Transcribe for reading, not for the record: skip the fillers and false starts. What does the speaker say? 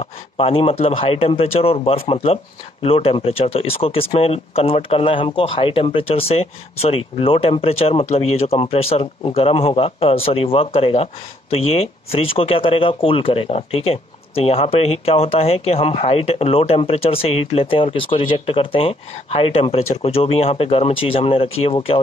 पानी मतलब high temperature और बर्फ मतलब लो टेम्परेचर। तो इसको किस में कन्वर्ट करना है हमको, हाई टेम्परेचर से, sorry low temperature, मतलब ये जो कंप्रेसर गर्म होगा, सॉरी वर्क करेगा, तो ये फ्रिज को क्या करेगा, कूल करेगा, ठीक है। तो यहाँ पे ही क्या होता है कि हम लो टेम्परेचर से हीट लेते हैं और किसको रिजेक्ट करते हैं, हाई टेम्परेचर को। जो भी यहाँ पे गर्म चीज़ हमने रखी है वो क्या हो